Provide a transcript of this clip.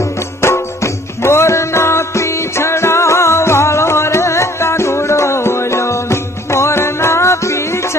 મોરના પીછડા વાળો રે કાનુડો, મોરના.